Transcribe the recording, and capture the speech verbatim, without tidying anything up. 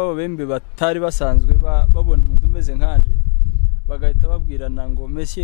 B'Ababembe batari basanzwe ba- babona umuntu umeze nkanje, bagahita babwirana ngo monsieur.